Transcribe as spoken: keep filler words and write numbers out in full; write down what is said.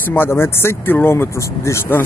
Aproximadamente cem quilômetros de distância.